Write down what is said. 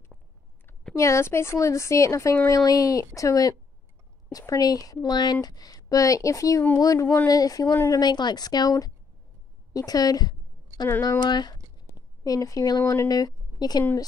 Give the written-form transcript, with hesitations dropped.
Yeah, that's basically the set. Nothing really to it. It's pretty bland. But if you would want to, if you wanted to make like Skeld, you could. I don't know why. I mean, if you really wanted to, you can.